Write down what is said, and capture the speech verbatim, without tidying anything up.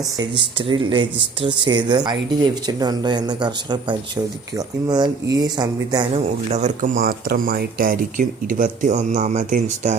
രജിസ്റ്ററിൽ രജിസ്റ്റർ ചെയ്ത് I D ലഭിച്ചിട്ടുണ്ടോ എന്ന് കർഷകർ പരിശോധിക്കുക. ഇനി മുതൽ ഈ സംവിധാനം ഉള്ളവർക്ക് മാത്രമായിട്ടായിരിക്കും ഇരുപത്തി ഒന്നാമത്തെ ഇൻസ്റ്റാ.